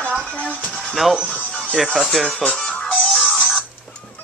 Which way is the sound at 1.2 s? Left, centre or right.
Left.